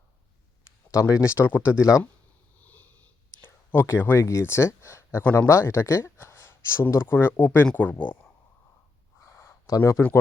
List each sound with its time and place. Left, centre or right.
0.9 s speech: left
1.5 s speech: left
1.8 s speech: left
2.6 s sniff: left
3.4 s a sound: left
4.2 s speech: left
9.2 s a sound: left
9.7 s speech: left